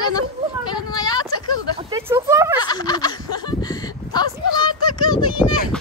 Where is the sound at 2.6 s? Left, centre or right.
Centre.